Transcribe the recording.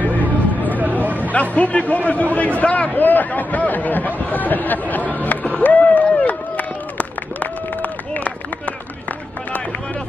Das Publikum ist übrigens da. Oh, das tut mir natürlich furchtbar leid, aber das